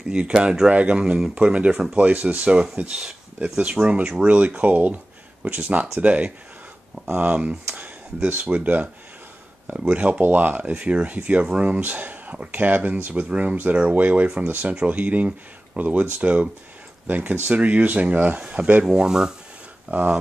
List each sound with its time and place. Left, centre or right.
0.1 s speech: right
7.7 s a sound: right
8.5 s speech: right
9.9 s speech: right
10.2 s speech: right
10.7 s speech: right
19.9 s speech: right